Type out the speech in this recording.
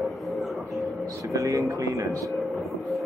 Civilian cleaners.